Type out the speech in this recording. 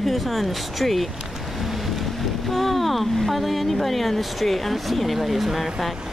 Who's on the street? Oh, hardly anybody on the street. I don't see anybody, as a matter of fact.